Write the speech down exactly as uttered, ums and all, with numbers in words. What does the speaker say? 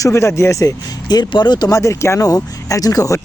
সুবিধা দিয়েছে, এরপরেও তোমাদের কেন একজনকে হত্যা